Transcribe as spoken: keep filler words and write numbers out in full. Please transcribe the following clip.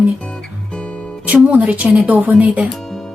Чому наречений довго не йде?